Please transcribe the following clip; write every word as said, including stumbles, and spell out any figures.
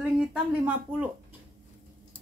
Beling hitam lima puluh.